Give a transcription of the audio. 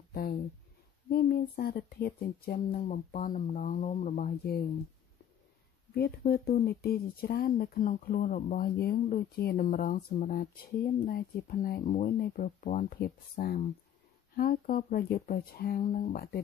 ទៅ។ វាមានសារធាតុចិញ្ចឹមនិងបំប៉នតម្រងនោមរបស់យើង។ វាធ្វើតួនាទីជាច្រើននៅក្នុងខ្លួនរបស់យើងដូចជាតម្រងសម្រាបឈាមដែលជាផ្នែកមួយនៃប្រព័ន្ធភាពស៊ាំ ហើយក៏ប្រយុទ្ធប្រឆាំងនឹងបាក់តេ។